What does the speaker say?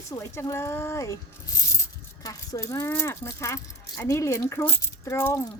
สวยจังเลย ค่ะ สวยมากนะคะ อันนี้เหรียญครุฑตรง